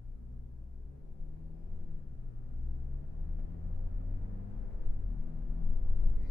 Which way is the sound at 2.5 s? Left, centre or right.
Left.